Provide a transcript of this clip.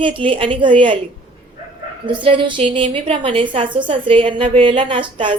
घेतली आणि घरी आली. दुसऱ्या दिवशी नेहमीप्रमाणे सासू सासरे यांना वेळेला नाश्ता.